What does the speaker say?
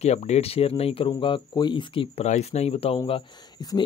Update share नहीं करूंगा, कोई इसकी प्राइस नहीं बताऊंगा। इसमें।